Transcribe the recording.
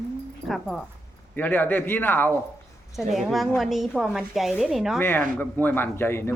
ค่ะพ่อ เดี๋ยวได้พี่หน้าเอา แสดงว่างวดนี้พ่อมั่นใจเด้นี่เนาะ แม่นก็มวยมั่นใจนี่